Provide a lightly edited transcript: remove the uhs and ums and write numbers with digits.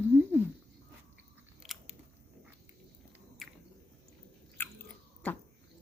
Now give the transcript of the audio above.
ตับ